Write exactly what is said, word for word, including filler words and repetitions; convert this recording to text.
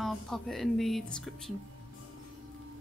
I'll pop it in the description.